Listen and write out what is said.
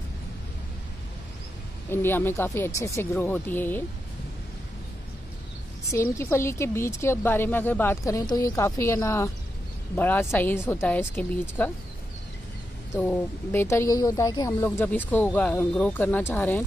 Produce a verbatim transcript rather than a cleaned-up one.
India में काफ़ी अच्छे से ग्रो होती है ये। सेम की फली के बीज के बारे में अगर बात करें तो ये काफ़ी है ना बड़ा साइज़ होता है इसके बीज का। तो बेहतर यही होता है कि हम लोग जब इसको उगा ग्रो करना चाह रहे हैं।